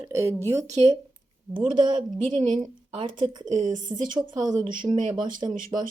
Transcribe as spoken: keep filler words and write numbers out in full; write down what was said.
E, diyor ki burada birinin artık e, sizi çok fazla düşünmeye başlamış,